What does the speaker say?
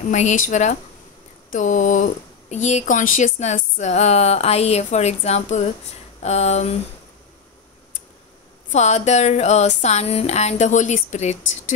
Maheshwara. तो ये consciousness आई है। For example, Father, Son and the Holy Spirit.